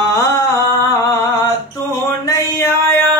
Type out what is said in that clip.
तू नहीं आया।